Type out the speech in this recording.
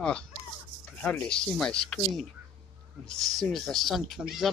Oh, I can hardly see my screen. As soon as the sun comes up.